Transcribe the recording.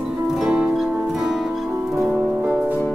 (no speech)